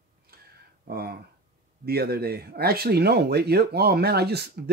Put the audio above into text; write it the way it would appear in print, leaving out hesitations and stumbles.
The other day. Actually, no, wait. Oh man, I just